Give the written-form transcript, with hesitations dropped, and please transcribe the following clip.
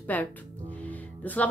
Perto. Deus falava.